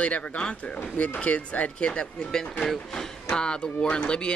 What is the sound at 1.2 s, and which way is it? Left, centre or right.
Speech, left.